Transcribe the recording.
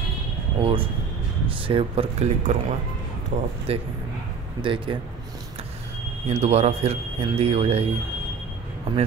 और सेव पर क्लिक करूँगा तो आप देखिए ये दोबारा फिर हिंदी हो जाएगी। हमें।